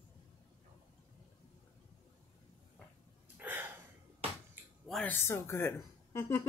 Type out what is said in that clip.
Water's so good.